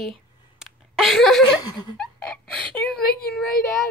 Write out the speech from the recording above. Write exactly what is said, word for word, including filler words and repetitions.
He's looking right at